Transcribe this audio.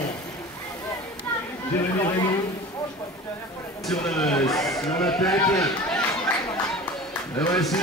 Jérémy Raymond sur la tête. Et voici.